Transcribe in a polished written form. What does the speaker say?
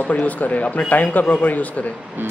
Proper use करे, अपने time का प्रॉपर यूज़ करे।